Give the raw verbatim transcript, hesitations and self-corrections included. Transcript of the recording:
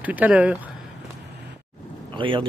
Tout à l'heure. Regardez.